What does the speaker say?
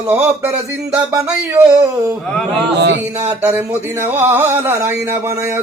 কলবটারে জিন্দা বানাইও, সিনাটারে মদিনাওয়ালার আয়না বানাইয়া।